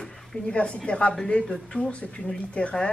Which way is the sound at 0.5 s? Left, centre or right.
Left.